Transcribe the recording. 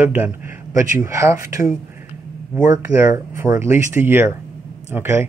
Lived in, but you have to work there for at least a year, okay?